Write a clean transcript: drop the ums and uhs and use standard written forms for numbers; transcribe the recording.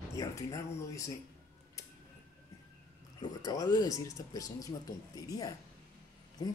Y al final uno dice, lo que acaba de decir esta persona es una tontería. ¿Cómo